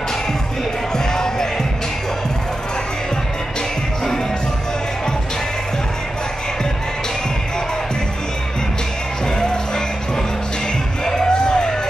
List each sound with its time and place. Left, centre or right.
0.9 s music: left
11.3 s music: left